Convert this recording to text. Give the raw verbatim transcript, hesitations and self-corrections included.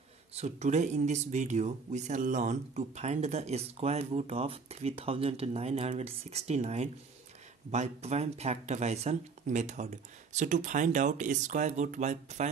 So today in this video we shall learn to find the square root of three thousand nine hundred sixty-nine by prime factorization method. So to find out square root by prime